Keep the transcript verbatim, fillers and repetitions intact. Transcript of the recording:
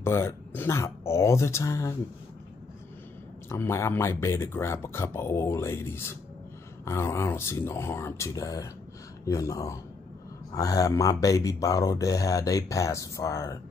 But not all the time. I might, I might be able to grab a couple old ladies. I don't, I don't see no harm to that. You know, I had my baby bottle, they had they pacifier.